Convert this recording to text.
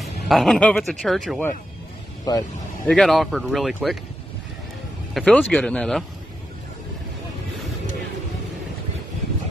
I don't know if it's a church or what, but it got awkward really quick. It feels good in there though.